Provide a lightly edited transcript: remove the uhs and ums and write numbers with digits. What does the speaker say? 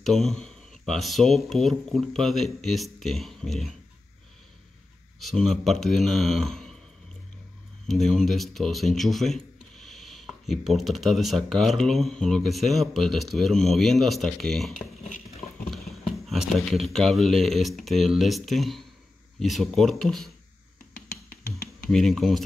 Esto pasó por culpa de este, miren, es una parte de un de estos enchufe, y por tratar de sacarlo o lo que sea, pues le estuvieron moviendo hasta que el cable este hizo cortos. Miren cómo está.